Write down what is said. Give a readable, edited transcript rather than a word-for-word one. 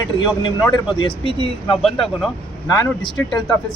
ಇವಾಗ ನೀವು ನೋಡಿರ್ಬೋದು, SPG ನಾವು ಬಂದಾಗೂ ನಾನು district health officer.